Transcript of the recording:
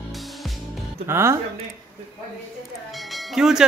हाँ क्यों?